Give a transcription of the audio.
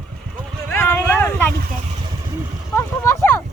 আর এখন গাড়িতে বসো বসো।